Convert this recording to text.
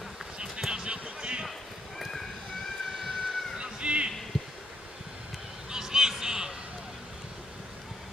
Cherche l'énergie un petit. Énergie. C'est dangereux ça.